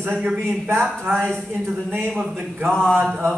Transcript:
That you're being baptized into the name of the God of